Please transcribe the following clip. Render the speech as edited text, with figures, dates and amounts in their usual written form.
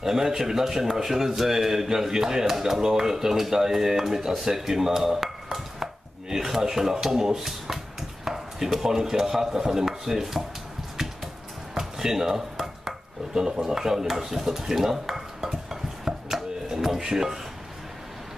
האמת שבגלל שאני משאיר את זה גרגירי, אני גם לא יותר מדי מתעסק עם המעיכה של החומוס, כי בכל מקרה אחר כך אני מוסיף טחינה, יותר נכון עכשיו אני מוסיף את הטחינה ונמשיך.